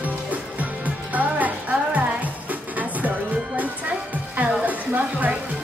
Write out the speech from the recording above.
Alright, alright. I saw you one time. I lost my heart.